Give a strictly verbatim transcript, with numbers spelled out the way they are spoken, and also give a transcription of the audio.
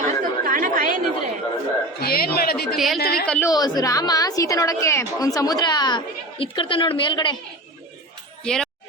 ಏನ್ ಮಾಡೋದಿದು? ತೇಲ್ತದೆ ಕಲ್ಲು. ರಾಮ ಸೀತೆ ನೋಡಕ್ಕೆ ಒಂದ್ ಸಮುದ್ರ ಇತ್ಕಡ್ತಾನ ನೋಡ್ ಮೇಲ್ಗಡೆ. ಏನೋ.